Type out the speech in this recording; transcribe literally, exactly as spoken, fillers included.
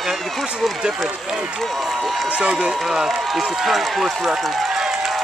Uh, the course is a little different. So the, uh, it's the current course record.